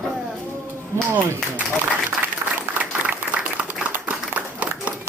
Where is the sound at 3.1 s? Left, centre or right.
Right.